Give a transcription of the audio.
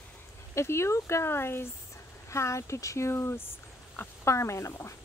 If you guys had to choose a farm animal.